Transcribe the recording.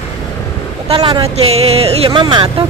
Ta làm mà chị ư mà tao.